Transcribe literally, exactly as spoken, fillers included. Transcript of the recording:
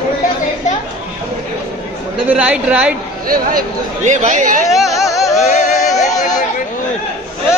Right right. ए भाई।